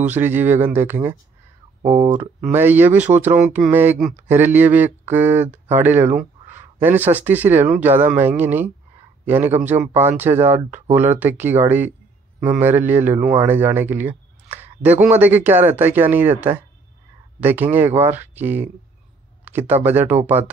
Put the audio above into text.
दूसरी G wagon देखेंगे। और मैं ये भी सोच रहा हूँ कि मैं एक मेरे लिए भी एक गाड़ी ले लूँ, यानी सस्ती सी ले लूँ, ज़्यादा महंगी नहीं, यानी कम से कम 5-6 हज़ार डॉलर तक की गाड़ी मैं मेरे लिए ले लूँ आने जाने के लिए। देखूँगा, देखिए क्या रहता है क्या नहीं रहता है, देखेंगे एक बार कि कितना बजट हो पाता।